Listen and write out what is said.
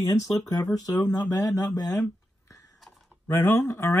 And slipcover, so not bad, not bad. Right on. All right.